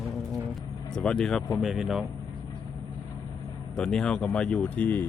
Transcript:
สวัสดีครับพ่อแม่พี่น้อง ตอนนี้เราก็มาอยู่ที่